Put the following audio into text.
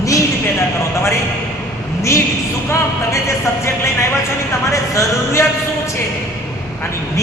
Need પેદા કરો. તમારી નીડ શું કામ? તમે જે સબ્જેક્ટ લઈને આવ્યા છો ને, તમારે જરૂરિયાત શું છે, આની.